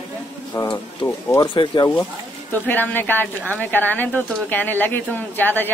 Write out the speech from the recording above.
हाँ, तो और फिर क्या हुआ? तो फिर हमने कहा हमें कराने दो, तो वो कहने लगे तुम ज्यादा।